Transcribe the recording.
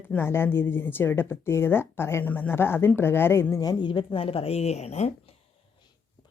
24-ാം തീയതി ജനിച്ചവരുടെ പ്രത്യേകത പറയണമെന്ന്. അപ്പോൾ അതിൻ പ്രകാരം ഇന്ന് ഞാൻ 24 പറയുകയാണ്.